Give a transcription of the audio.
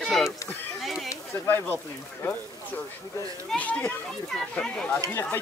Zo. Nee, nee. Zeg wij wat erin. Zo, sneaker. Hij is niet echt.